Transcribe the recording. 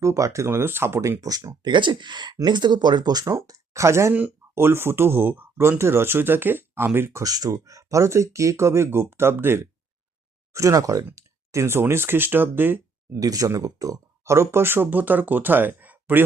2 part 3 তোমাদের supporting প্রশ্ন, ঠিক আছে। নেক্সট দেখো পরের প্রশ্ন, খাজাইন উল ফুতুহ গ্রন্থের রচয়িতাকে? আমির খসরু। ভারতে কে কবে গুপ্তাব্দের সূচনা করেন? 319 খ্রিস্টাব্দে দ্বিতীয় চন্দ্রগুপ্ত। হরপ্পা সভ্যতার কোথায়?